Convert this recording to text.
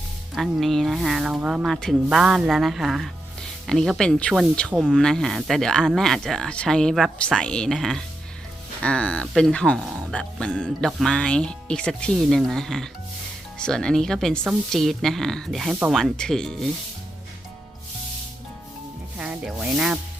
อันนี้นะคะเราก็มาถึงบ้านแล้วนะคะ อันนี้ก็เป็นชวนชมนะคะ แต่เดี๋ยวอาแม่อาจจะใช้รับใสนะคะ เป็นห่อแบบเหมือนดอกไม้อีกสักที่หนึ่งนะคะ ส่วนอันนี้ก็เป็นส้มจี๊ดนะคะ เดี๋ยวให้ประวันถือ นะคะ เดี๋ยวไว้หน้า